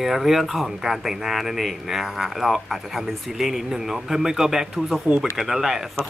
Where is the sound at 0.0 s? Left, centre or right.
Centre.